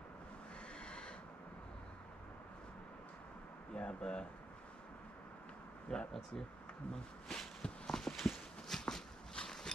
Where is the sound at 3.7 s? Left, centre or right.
Left.